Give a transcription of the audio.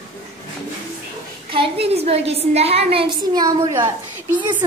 Karadeniz bölgesinde her mevsim yağmur yağar. Biz de